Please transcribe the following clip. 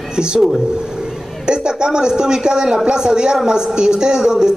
Y sube. Esta cámara está ubicada en la Plaza de Armas y ustedes donde